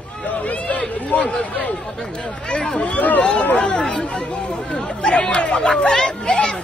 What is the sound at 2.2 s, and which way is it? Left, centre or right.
Speech, centre.